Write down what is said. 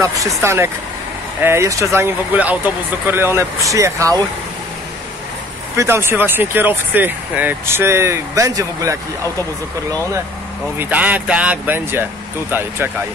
Na przystanek, jeszcze zanim w ogóle autobus do Corleone przyjechał. Pytam się właśnie kierowcy, czy będzie w ogóle jakiś autobus do Corleone. On mówi, tak, tak, będzie. Tutaj, czekaj.